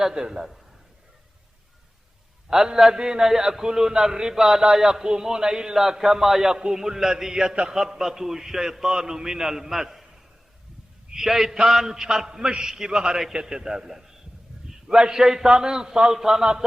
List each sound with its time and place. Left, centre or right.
0.0 s a man's voice: centre
2.5 s a man's voice: centre
14.7 s a sound: centre
15.0 s a man's voice: centre